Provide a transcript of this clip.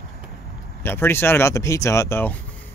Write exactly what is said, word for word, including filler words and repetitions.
Yeah, pretty sad about the Pizza Hut, though.